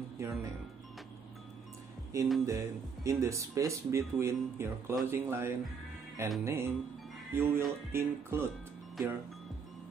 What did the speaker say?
Your name. In the space between your closing line and name, you will include your